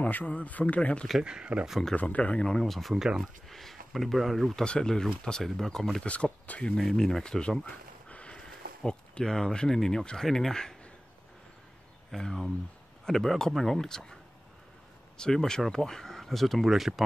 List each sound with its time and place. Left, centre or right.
0.0 s speech: left
1.2 s speech: centre
2.0 s speech: left; by 3.3 s centre
3.4 s speech: centre
4.6 s speech: centre
6.1 s speech: left
6.8 s speech: centre
7.6 s a sound: left
8.8 s speech: centre
12.1 s speech: centre
15.1 s speech: centre